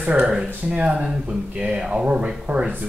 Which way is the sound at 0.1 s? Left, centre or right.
Right.